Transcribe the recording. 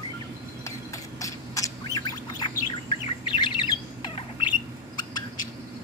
(no speech)